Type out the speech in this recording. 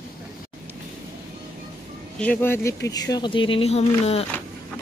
جابوا هاد les pitchers دايرين ليهم.